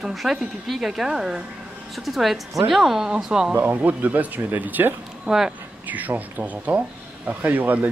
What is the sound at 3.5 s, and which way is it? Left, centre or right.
Speech, right.